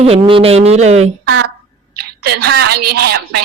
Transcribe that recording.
เห็นมีในนี้เลย 75อันนี้แถมไป